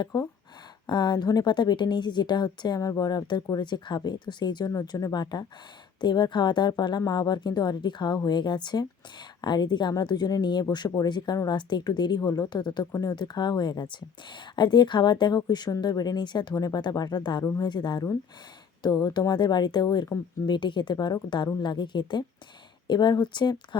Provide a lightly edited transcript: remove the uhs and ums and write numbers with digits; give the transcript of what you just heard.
দেখো ধনে পাতা বেটে নিয়েছি, যেটা হচ্ছে আমার বড় আবদার করেছে খাবে, তো সেই জন্য ওর জন্য বাটা। তো এবার খাওয়া দাওয়ার পালা, মা আবার কিন্তু অলরেডি খাওয়া হয়ে গেছে। আর এদিকে আমরা দুজনে নিয়ে বসে পড়েছি, কারণ ওর আসতে একটু দেরি হলো, তো ততক্ষণে ওদের খাওয়া হয়ে গেছে। আর এদিকে খাবার দেখো খুব সুন্দর বেড়ে নিয়েছে, আর ধনে পাতা বাটা দারুণ হয়েছে, দারুণ। তো তোমাদের বাড়িতেও এরকম বেটে খেতে পারো, দারুণ লাগে খেতে। এবার হচ্ছে।